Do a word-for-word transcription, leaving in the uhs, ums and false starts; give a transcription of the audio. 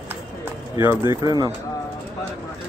ये आप देख रहे हैं ना।